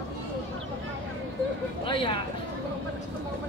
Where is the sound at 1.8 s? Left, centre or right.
Centre.